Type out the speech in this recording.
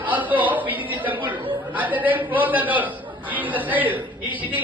Also visit this temple. At the time close the doors. He is the side. He is sitting.